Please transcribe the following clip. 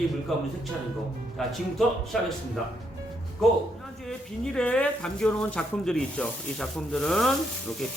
물감을 색칠하는 거. 자, 지금부터 시작하겠습니다. 고! 지난주에 비닐에 담겨놓은 작품들이 있죠. 이 작품들은 이렇게.